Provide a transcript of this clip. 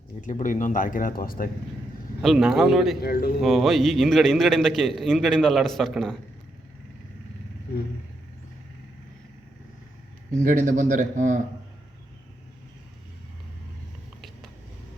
ಇರ್ಲಿ ಬಿಡು, ಇನ್ನೊಂದು ಆಗಿರತ್ತು ಹೊಸ್ದಾಗಿ. ಅಲ್ಲ, ನಾವು ನೋಡಿ. ಓ, ಈಗ ಹಿಂದ್ಗಡೆಯಿಂದ ಅಲ್ಲಾಡಿಸ್ತಾರೆ ಕಣ. ಹಿಂದ್ಗಡೆಯಿಂದ ಬಂದರೆ ಹಾಂ.